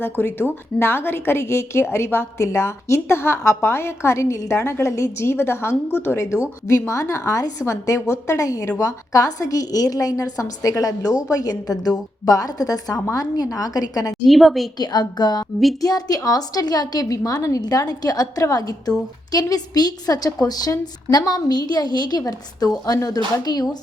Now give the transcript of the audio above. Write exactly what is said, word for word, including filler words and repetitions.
ಕುರಿತು ನಾಗರಿಕರಿಗೇಕೆ ಅರಿವಾಗ್ತಿಲ್ಲ? ಇಂತಹ ಅಪಾಯಕಾರಿ ನಿಲ್ದಾಣಗಳಲ್ಲಿ ಜೀವದ ಹಂಗು ತೊರೆದು ವಿಮಾನ ಹಾರಿಸುವಂತೆ ಒತ್ತಡ ಹೇರುವ ಖಾಸಗಿ ಏರ್ಲೈನರ್ ಸಂಸ್ಥೆಗಳ ಲೋಭ ಎಂಥದ್ದು? ಭಾರತದ ಸಾಮಾನ್ಯ ನಾಗರಿಕನ ಜೀವವೇಕೆ ಅಗ್ಗ? ವಿದ್ಯಾರ್ಥಿ ಹಾಸ್ಟೆಲ್ ಯಾಕೆ ವಿಮಾನ ನಿಲ್ದಾಣಕ್ಕೆ ಹತ್ರವಾಗಿತ್ತು? Can we speak such a questions? ನಮ್ಮ ಮೀಡಿಯಾ ಹೇಗೆ ವರ್ತಿಸ್ತು ಅನ್ನೋದ್ರ ಬಗ್ಗೆಯೂ.